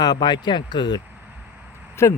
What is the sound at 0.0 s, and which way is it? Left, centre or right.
Speech, left.